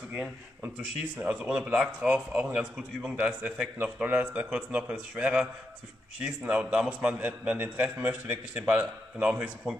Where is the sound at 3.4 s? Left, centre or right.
Centre.